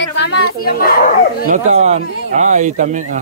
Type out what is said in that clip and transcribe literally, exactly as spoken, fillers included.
No estaban. Ah, ahí también.